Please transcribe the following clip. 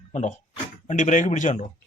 കണ്ടോ, വണ്ടി ബ്രേക്ക് പിടിച്ചുണ്ടോ?